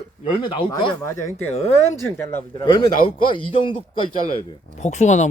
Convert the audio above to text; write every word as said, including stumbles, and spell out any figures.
열매 나올까? 맞아 맞아. 그러니까 엄청 잘 나오더라고. 열매 나올까? 이 정도까지 잘라야 돼요. 복숭아 나무.